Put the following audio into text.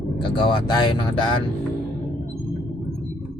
Gagawa tayo ng daan.